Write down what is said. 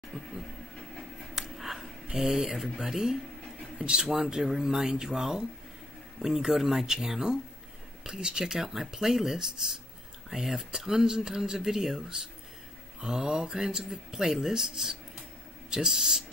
Hey everybody, I just wanted to remind you all, when you go to my channel, please check out my playlists. I have tons and tons of videos, all kinds of playlists. Just